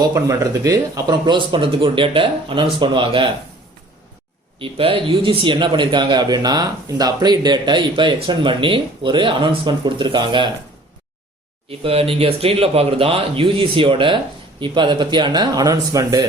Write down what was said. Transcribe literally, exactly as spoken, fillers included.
Open பண்ணுறதுக்கு, அப்புறம் close பண்ணுறதுக்கு ஒரு டேட்டை அனௌன்ஸ் பண்ணுவாங்க. இப்போ யூஜிசி என்ன பண்ணியிருக்காங்க அப்படின்னா, இந்த அப்ளை டேட்டை இப்போ எக்ஸ்டெண்ட் பண்ணி ஒரு அனௌன்ஸ்மெண்ட் கொடுத்துருக்காங்க. இப்போ நீங்கள் ஸ்க்ரீனில் பார்க்குறது தான் யூஜிசியோட இப்போ அதை பற்றியான அனௌன்ஸ்மெண்ட்டு.